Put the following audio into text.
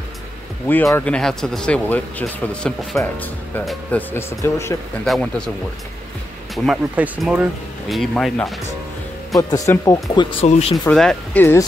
We are gonna have to disable it just for the simple fact that this is the dealership and that one doesn't work. We might replace the motor, we might not. But the simple, quick solution for that is